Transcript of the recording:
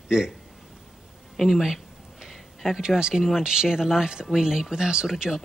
Yeah. Anyway, how could you ask anyone to share the life that we lead with our sort of job?